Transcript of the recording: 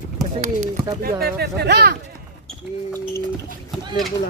Kasi sabi niya, i-declare mo.